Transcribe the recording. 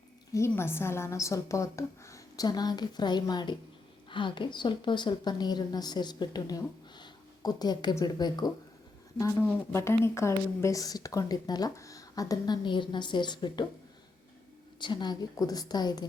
ಈ ಮಸಾಲಾನ ಸ್ವಲ್ಪ ಹೊತ್ತು ಚೆನ್ನಾಗಿ ಫ್ರೈ ಮಾಡಿ, ಹಾಗೆ ಸ್ವಲ್ಪ ಸ್ವಲ್ಪ ನೀರನ್ನು ಸೇರಿಸ್ಬಿಟ್ಟು ನೀವು ಕುದಿಯೋಕ್ಕೆ ಬಿಡಬೇಕು. ನಾನು ಬಟಾಣಿ ಕಾಳು ಬೇಯಿಸಿಟ್ಕೊಂಡಿದ್ನಲ್ಲ, ಅದನ್ನು ನೀರನ್ನ ಸೇರಿಸ್ಬಿಟ್ಟು ಚೆನ್ನಾಗಿ ಕುದಿಸ್ತಾ ಇದ್ದೀನಿ.